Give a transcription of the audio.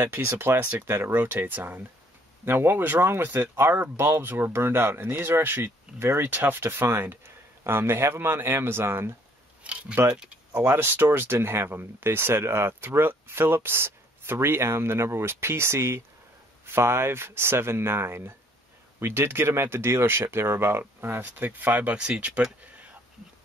That piece of plastic that it rotates on. Now what was wrong with it, our bulbs were burned out, and these are actually very tough to find. They have them on Amazon, but a lot of stores didn't have them. They said Philips 3M, the number was PC579. We did get them at the dealership. They were about, I think, $5 each, but